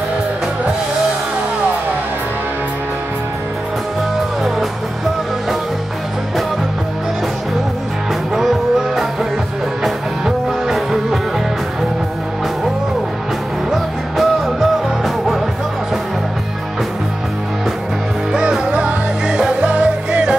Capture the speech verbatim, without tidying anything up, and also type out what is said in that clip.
Oh, I like it, I like it.